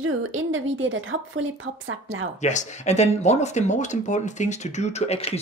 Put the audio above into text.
Through in the video that hopefully pops up now. Yes, and then one of the most important things to do to actually